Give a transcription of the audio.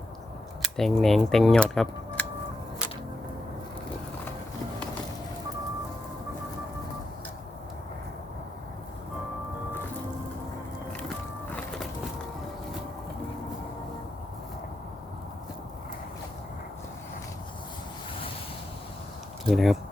แต่งแหนงแต่งยอดครับ นี่นะครับ